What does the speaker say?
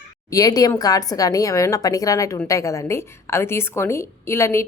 ATM cards కానీ అవేమన్నా పనికిరానట్టు ఉంటాయి కదండి, అవి తీసుకొని ఇలా నీట్.